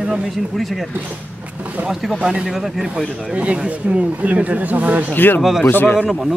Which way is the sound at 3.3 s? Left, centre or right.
Right.